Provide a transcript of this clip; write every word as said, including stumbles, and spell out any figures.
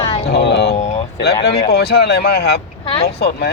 เอาเหรอ โอ้เสีย แล้วแล้วมีโปรโมชั่นอะไรบ้างครับ ฮะ มกสดไหม